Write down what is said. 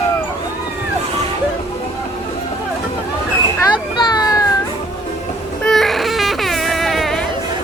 아빠.